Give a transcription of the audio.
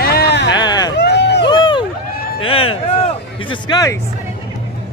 Yeah. Woo! Yeah. He's disguised.